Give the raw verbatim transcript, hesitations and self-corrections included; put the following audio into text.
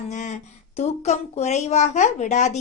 தூக்கம் குறைவாக விடாதீங்க.